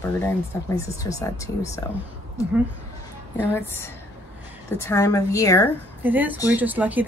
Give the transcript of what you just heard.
Alberta and stuff, my sister said too. So, you know, it's the time of year. It is. We're just lucky.